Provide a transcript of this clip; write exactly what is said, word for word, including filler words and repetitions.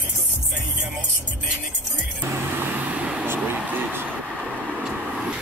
Say he got motion, but that nigga greedy. Sweet bitch.